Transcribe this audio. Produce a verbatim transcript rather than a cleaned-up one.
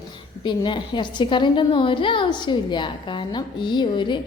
പിന്നെ ഇറച്ചിക്കറീന്റെ ഒന്നും ഒരാവശ്യമില്ല. കാരണം ഈ ഒരു